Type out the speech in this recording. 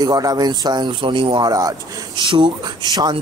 ঘটাবেন স্বয়ং শনি মহারাজ। সুখ শান্তি।